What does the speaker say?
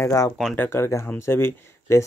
आप कांटेक्ट करके हमसे भी ले।